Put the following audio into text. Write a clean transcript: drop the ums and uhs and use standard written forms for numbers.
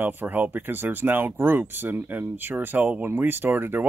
Out for help, because there's now groups, and sure as hell when we started there